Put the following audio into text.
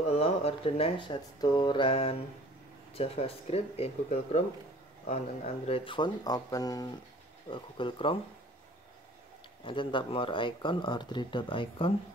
Allow or deny sites to run JavaScript in Google Chrome on an Android phone, open Google Chrome and then tap more icon or three dot icon.